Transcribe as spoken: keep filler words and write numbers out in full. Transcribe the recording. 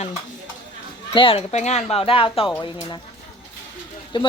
แล้วก็ไปงานบ่าวดาวต่ออีกนี่นะ จน